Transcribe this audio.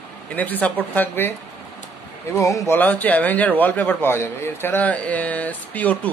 NFC support থাকবে এবং বলা হচ্ছে অ্যাভেঞ্জার ওয়ালপেপার পাওয়া যাবে। এছাড়া SpO2।